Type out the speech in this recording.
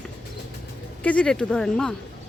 কেজিটা একটু ধরেন মা।